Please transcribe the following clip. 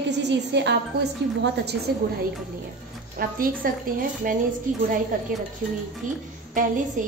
किसी चीज़ से आपको इसकी बहुत अच्छे से गुड़ाई करनी है। आप देख सकते हैं मैंने इसकी गुड़ाई करके रखी हुई थी पहले से।